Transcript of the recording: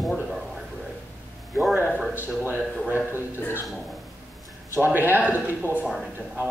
Supported our library. Your efforts have led directly to this moment. So on behalf of the people of Farmington, I